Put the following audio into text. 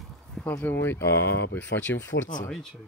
Avem aici. A, păi facem forță. A, aici.